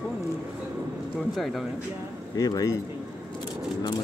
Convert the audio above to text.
कौन सा आइटम है? ये भाई।